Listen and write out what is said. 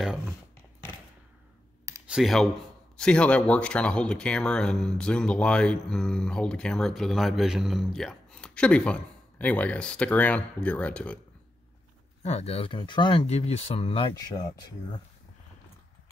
Out and see how that works, trying to hold the camera and zoom the light and hold the camera up to the night vision, and yeah, should be fun. Anyway, guys, stick around. We'll get right to it. All right, guys, going to try and give you some night shots here.